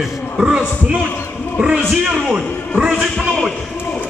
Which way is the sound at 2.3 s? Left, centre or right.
Centre.